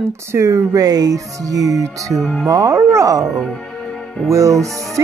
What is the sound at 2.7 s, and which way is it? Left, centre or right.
Speech, right.